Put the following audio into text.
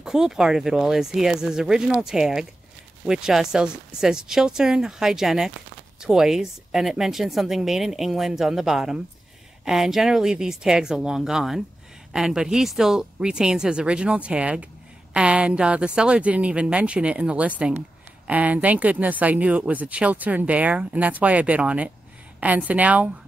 Cool part of it all is he has his original tag, which says Chiltern Hygienic Toys, and it mentions something made in England on the bottom. And generally these tags are long gone, but he still retains his original tag, and the seller didn't even mention it in the listing. And thank goodness I knew it was a Chiltern bear, and that's why I bid on it. And so now